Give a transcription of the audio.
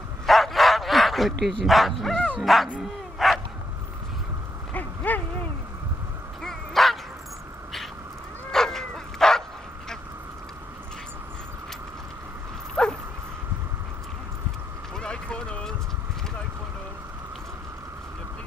Hun har ikke fået noget. Hun har ikke fået noget.